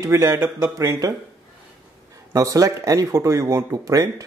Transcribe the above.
It will add up the printer. Now select any photo you want to print.